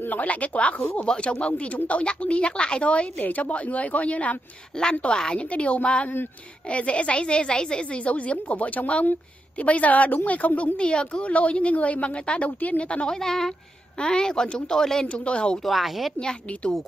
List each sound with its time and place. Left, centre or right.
0.1 s a woman's voice: left
1.0 s a woman's voice: left
1.5 s a woman's voice: left
2.9 s a woman's voice: left
4.7 s a woman's voice: left
5.4 s a woman's voice: left
8.0 s a woman's voice: left
10.8 s a woman's voice: left
12.4 s a woman's voice: left
12.8 s a woman's voice: left
13.1 s a woman's voice: centre
15.0 s a woman's voice: left
15.6 s a woman's voice: centre
16.2 s a woman's voice: left